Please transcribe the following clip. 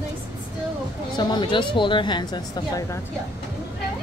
Nice and still, okay? So mommy just hold her hands and stuff like that. Yeah. Okay.